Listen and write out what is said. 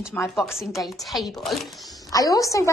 To my Boxing Day table. I also